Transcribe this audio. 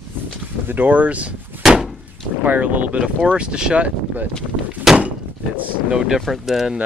The doors require a little bit of force to shut, but it's no different than